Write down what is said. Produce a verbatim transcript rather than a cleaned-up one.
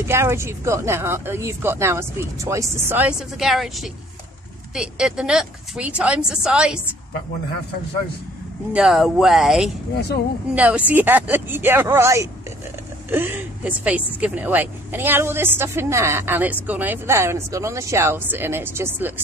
The garage you've got now, you've got now must be twice the size of the garage that, the, at the Nook, three times the size. About one and a half times the size. No way. Yeah, that's all. No, yeah, yeah, right. His face is giving it away. And he had all this stuff in there, and it's gone over there, and it's gone on the shelves, and it just looks.